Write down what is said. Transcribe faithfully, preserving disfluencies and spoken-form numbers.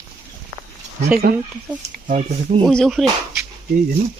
সেখানে ওই যে উপরে। এই যে।